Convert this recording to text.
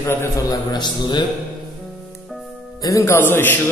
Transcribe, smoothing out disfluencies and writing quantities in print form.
Radiatorlar quraşdırılıb. Evin qazı, işığı.